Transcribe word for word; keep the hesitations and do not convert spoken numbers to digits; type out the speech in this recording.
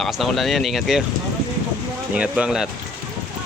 Lakas ng ulan yan, ingat kayo. Ingat po ang lahat.